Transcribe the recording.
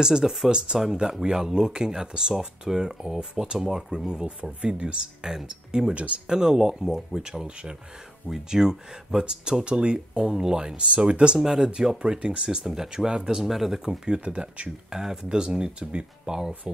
This is the first time that we are looking at the software of watermark removal for videos and images, and a lot more, which I will share with you, but totally online. So it doesn't matter the operating system that you have, doesn't matter the computer that you have, doesn't need to be powerful.